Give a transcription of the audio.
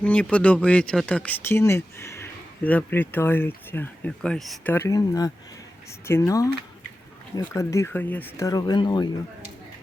Мені подобається отак стіни заплітаються. Якась старинна стіна, яка дихає старовиною.